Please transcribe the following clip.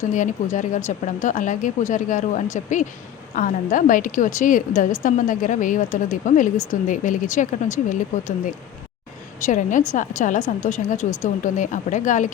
అని పూజారి గారు చెప్పడంతో అలాగే పూజారి గారు అని చెప్పి ఆనంద బయటికి వచ్చి ధ్వజస్తంభం దగ్గర 1000 వత్తుల దీపం వెలిగిస్తుంది. వెలిగించి అక్కడి నుంచి వెళ్ళిపోతుంది. శరణ్య చాలా సంతోషంగా చూస్తూ ఉంటుంది. అప్పుడే గాలికి.